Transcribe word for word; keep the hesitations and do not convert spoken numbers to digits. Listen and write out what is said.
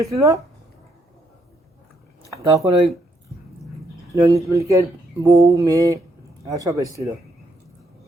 ছিল তখন ওই রঞ্জিত মল্লিকের বউ, মেয়ে আর সব এসেছিলো।